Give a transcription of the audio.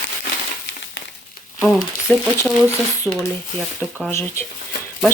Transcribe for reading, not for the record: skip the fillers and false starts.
О, все почалося з солі, як то кажуть.